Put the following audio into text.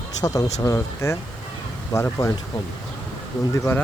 শতাংশতে 12 point কম। Nandipara.